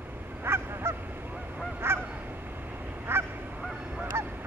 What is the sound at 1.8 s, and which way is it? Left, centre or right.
Honk, right.